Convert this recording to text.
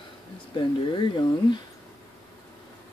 There's Bender Young.